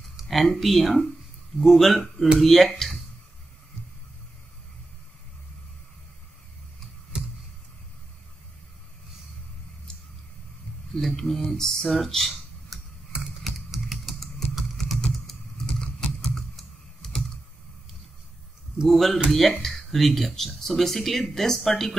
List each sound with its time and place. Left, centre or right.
0.2 s speech: centre
11.0 s speech: centre
11.8 s speech: centre
12.3 s a sound: centre
13.7 s typing: centre
15.6 s a sound: centre
16.3 s computer keyboard: centre
18.9 s speech: centre